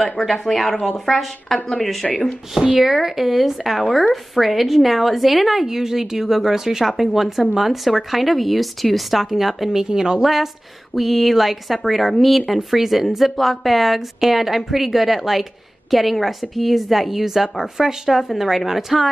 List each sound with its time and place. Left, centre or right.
0.2 s speech: centre
2.0 s speech: left
2.5 s speech: centre
2.8 s a woman's voice: centre
10.2 s a woman's voice: centre